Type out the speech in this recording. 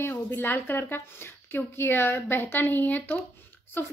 वो भी लाल कलर का, क्योंकि बहता नहीं है। तो।